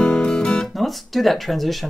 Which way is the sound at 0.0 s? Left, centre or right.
Centre.